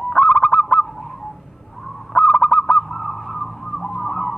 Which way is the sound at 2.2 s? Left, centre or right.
Left.